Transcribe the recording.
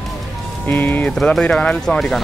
Y tratar de ir a ganar el Sudamericano.